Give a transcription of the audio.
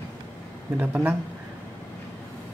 មានតែប៉ុណ្ណឹង។